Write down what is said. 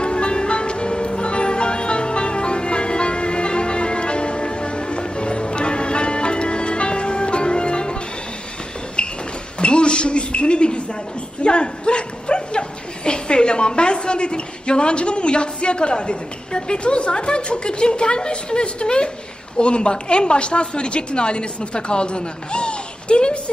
Dur şu üstünü bir düzelt üstünü. Ya bırak bırak ya. Eh be eleman, ben sana dedim yalancının mumu yatsıya kadar dedim. Ya Betül zaten çok kötüyüm, gelme üstüme üstüme. Oğlum bak, en baştan söyleyecektin ailene sınıfta kaldığını. Deli misin?